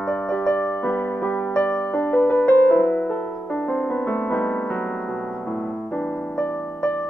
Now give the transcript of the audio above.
(no speech)